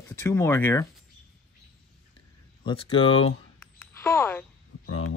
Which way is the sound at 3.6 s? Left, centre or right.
Centre.